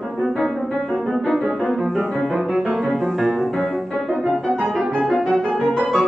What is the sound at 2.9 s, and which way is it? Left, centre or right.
Piano, centre.